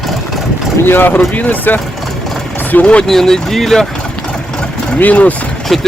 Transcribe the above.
Мініагро Вінниця. Сьогодні неділя, мінус 4.